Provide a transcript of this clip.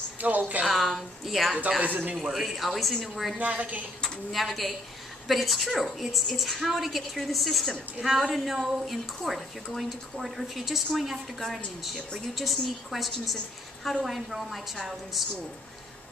Oh, okay. Yeah. It's always a new word. Always a new word. Navigate. Navigate. But it's true. It's how to get through the system, how to know in court if you're going to court or if you're just going after guardianship or you just need questions and how do I enroll my child in school.